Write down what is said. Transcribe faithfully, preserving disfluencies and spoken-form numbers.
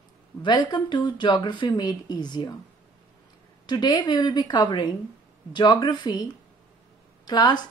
Welcome to Geography Made Easier. Today we will be covering Geography Class.